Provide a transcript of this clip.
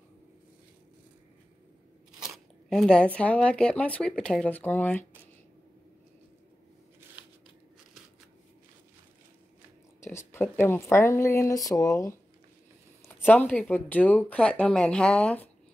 And that's how I get my sweet potatoes growing. Just put them firmly in the soil. Some people do cut them in half.